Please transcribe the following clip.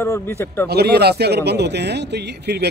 और B sector, अगर ये रास्ते अगर बंद होते हैं तो ये फिर।